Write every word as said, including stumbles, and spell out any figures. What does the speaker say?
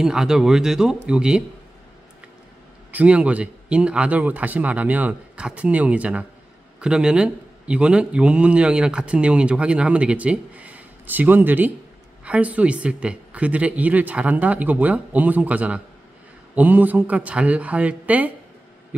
In other words도 여기 중요한 거지. In other word, 다시 말하면 같은 내용이잖아. 그러면은 이거는 요 문장이랑 같은 내용인지 확인을 하면 되겠지. 직원들이 할 수 있을 때 그들의 일을 잘한다. 이거 뭐야? 업무 성과잖아. 업무 성과 잘 할 때.